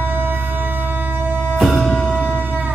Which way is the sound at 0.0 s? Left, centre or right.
Right.